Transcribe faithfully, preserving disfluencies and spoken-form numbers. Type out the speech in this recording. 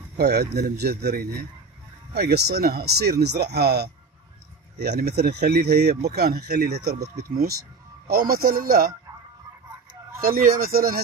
هاي عندنا المجذرين، هاي قصيناها، تصير نزرعها، يعني مثلا نخلي لها هي بمكانها، نخلي لها تربة بتموس، أو مثلا لا خليها مثلا.